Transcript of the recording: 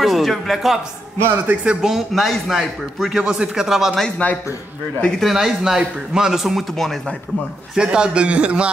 Curso de Black Ops? Mano, tem que ser bom na sniper, porque você fica travado na sniper. Verdade. Tem que treinar sniper. Mano, eu sou muito bom na sniper, mano. Você tá dando.